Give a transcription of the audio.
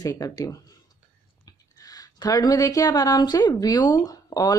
सही करती हूँ। थर्ड में देखिए आप आराम से व्यू ऑल।